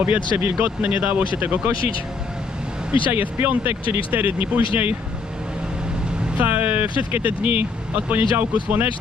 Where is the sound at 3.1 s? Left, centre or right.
Right.